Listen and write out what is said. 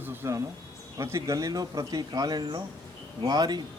చూస్తున్నాను. ప్రతి గల్లీలో, ప్రతి కాలనీలో వారి.